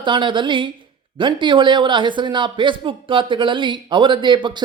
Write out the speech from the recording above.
ತಾಣದಲ್ಲಿ ಗಂಟಿಹೊಳೆಯವರ ಹೆಸರಿನ ಫೇಸ್ಬುಕ್ ಖಾತೆಗಳಲ್ಲಿ ಅವರದ್ದೇ ಪಕ್ಷದ.